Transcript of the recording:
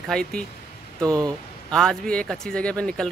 दिखाई थी, तो आज भी एक अच्छी जगह पे निकल।